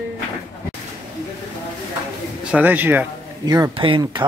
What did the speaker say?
So there's your European